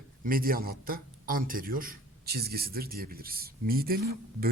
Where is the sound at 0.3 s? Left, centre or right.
Right.